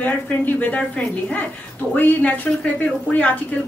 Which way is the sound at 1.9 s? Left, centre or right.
Left.